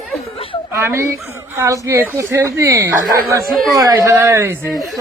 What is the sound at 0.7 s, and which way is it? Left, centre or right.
Speech, right.